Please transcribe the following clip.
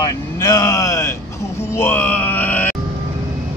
Nut. What?